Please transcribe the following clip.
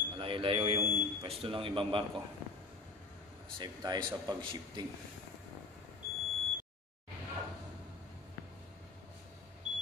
Malayo-layo yung pwesto ng ibang barko. Safe tayo sa pag-shifting.